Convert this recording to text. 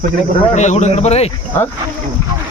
ಹುಡುಗರು ಬರ್ರಿ.